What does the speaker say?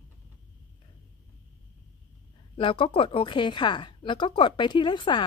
แล้วก็กดโอเคค่ะ แล้วก็กดไปที่เลข